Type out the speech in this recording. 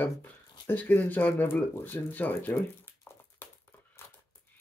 Let's get inside and have a look what's inside, shall we?